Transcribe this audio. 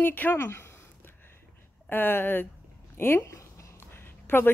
You come in, probably.